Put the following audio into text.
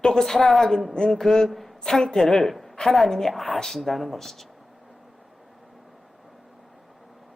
또 그 살아가는 그 상태를 하나님이 아신다는 것이죠.